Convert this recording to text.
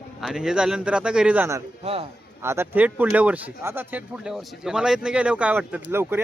आणि हे झाल्यानंतर आता घरी जाणार? हा. आता थेट पुढल्या वर्षी. आता थेट पुढल्या वर्षी. तुम्हाला इथनं गेल्यावर काय वाटतं, लवकर?